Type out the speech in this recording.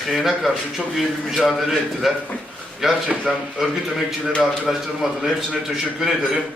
Şeyine karşı çok iyi bir mücadele ettiler. Gerçekten örgüt emekçileri arkadaşlarım adına hepsine teşekkür ederim.